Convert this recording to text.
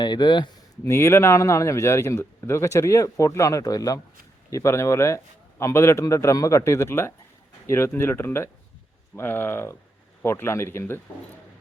ഇത് നീലനാണെന്നാണ് ഞാൻ വിചാരിക്കുന്നത്. ഇതൊക്കെ ചെറിയ പോട്ടിലാണ് കേട്ടോ എല്ലാം. ഈ പറഞ്ഞ പോലെ 50 ലിറ്ററിന്റെ ഡ്രമ്മ് കട്ട് ചെയ്തിട്ടുള്ള 25 ലിറ്ററിന്റെ പോട്ടിലാണ് ഇരിക്കുന്നത്.